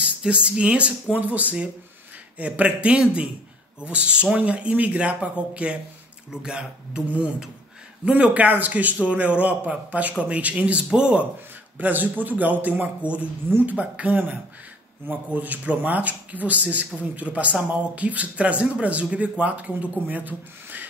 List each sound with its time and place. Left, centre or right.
0.2 s speech: right
11.8 s speech: right